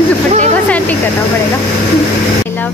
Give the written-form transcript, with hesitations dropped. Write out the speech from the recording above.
दुपट्टे को सेट ही करना पड़ेगा। I love.